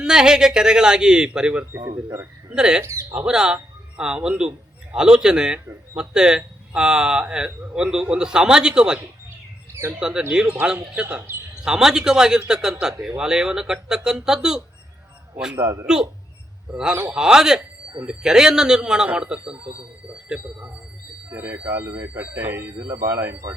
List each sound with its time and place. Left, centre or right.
0.0 s a man's voice: centre
2.8 s a man's voice: right
3.1 s a man's voice: centre
10.0 s a man's voice: centre
15.5 s a man's voice: right
16.7 s a man's voice: centre
21.2 s speech: right